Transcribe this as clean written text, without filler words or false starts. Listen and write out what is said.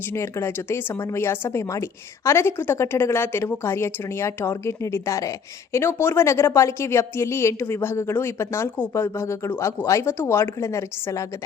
ಇಂಜಿನಿಯರ್ಗಳ ಜೊತೆ ಸಮನ್ವಯ ಸಭೆ ಮಾಡಿ ಅನಧಿಕೃತ ಕಟ್ಟಡಗಳ ತೆರವು ಕಾರ್ಯಾಚರಣೆಯ ಟಾರ್ಗೆಟ್ ನೀಡಿದ್ದಾರೆ. ಇನ್ನು ಪೂರ್ವ ನಗರ ಪಾಲಿಕೆ ವ್ಯಾಪ್ತಿಯಲ್ಲಿ 8 ವಿಭಾಗಗಳು, 24 ಉಪವಿಭಾಗಗಳು ಹಾಗೂ 50 ವಾರ್ಡ್ಗಳನ್ನು ರಚಿಸಲಾಗಿದೆ.